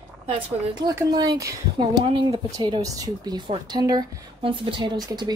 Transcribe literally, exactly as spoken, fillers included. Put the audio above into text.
That's what it's looking like. We're wanting the potatoes to be fork tender. Once the potatoes get to be